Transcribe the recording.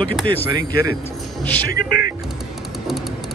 Look at this. I didn't get it. Shake and bake.